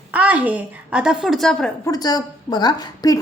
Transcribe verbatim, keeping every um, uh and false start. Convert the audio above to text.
आहे. आता पुढचा प्र पुढचं बघा.